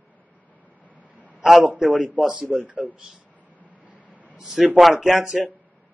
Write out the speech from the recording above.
આ વખતે વળી પોસિબલ થયું છે. શ્રીપાળ ક્યાં છે?